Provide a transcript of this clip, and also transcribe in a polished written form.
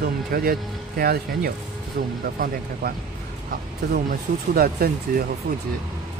是我们调节电压的旋钮，这是我们的放电开关。好，这是我们输出的正极和负极。